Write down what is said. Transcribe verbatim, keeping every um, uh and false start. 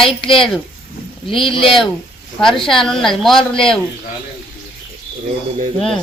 Light లేదు, నీళ్ళు లేవు, పరిశాన్ ఉన్నది, మోటార్ లేవు.